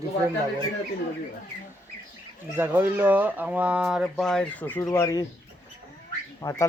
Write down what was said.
Different লাগে। জাগা অইলো আমার ভাইর শ্বশুর বাড়ি, মাতাল।